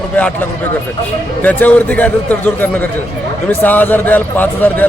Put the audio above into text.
रुपये, 8 लाख रुपये खर्च आहे. त्याच्यावरती काय तर तडजोड करणं गरजेचं आहे. तुम्ही 6,000 द्याल, 5,000 द्याल.